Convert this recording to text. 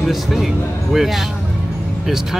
This thing, which is kind